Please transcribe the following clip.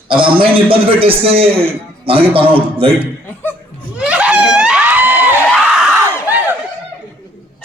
అది అమ్మాయిని ఇబ్బంది పెట్టేస్తే మనకి పని అవుతుంది, రైట్?